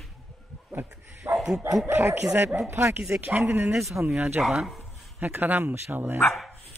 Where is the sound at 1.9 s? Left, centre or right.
Right.